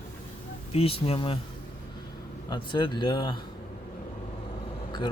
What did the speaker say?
Піснями. А це для.